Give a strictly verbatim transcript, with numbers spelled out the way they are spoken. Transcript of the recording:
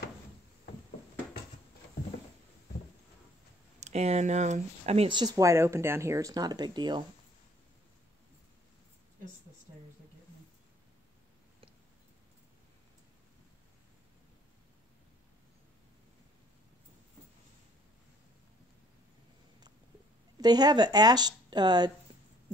And, um, I mean, it's just wide open down here. It's not a big deal. It's the stairs that get me. They have an ash uh,